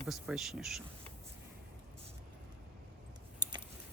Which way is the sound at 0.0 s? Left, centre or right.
Centre.